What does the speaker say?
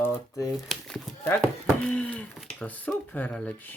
Tak? To super, Aleksi.